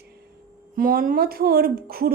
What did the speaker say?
মন্মথর।